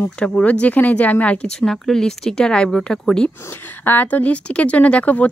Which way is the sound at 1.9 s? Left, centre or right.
Centre.